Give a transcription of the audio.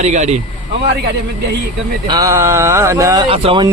ગાડી. અમારી ગાડી, અમે બેહીએ ગમે તે. હા, અને આ શ્રવણ.